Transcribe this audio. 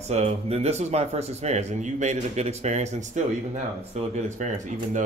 So then this was my first experience, and you made it a good experience, and still, even now, it's still a good experience, even though.